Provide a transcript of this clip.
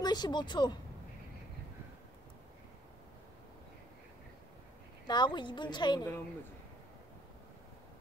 1분 15초. 나하고 2분 차이네. 남은 거지.